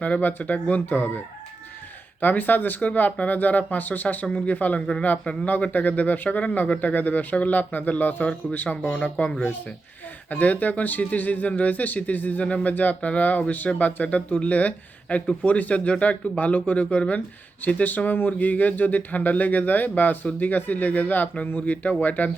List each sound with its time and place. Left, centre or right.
0.0 s speech: left
2.2 s speech: left; by 5.5 s centre
5.5 s speech: left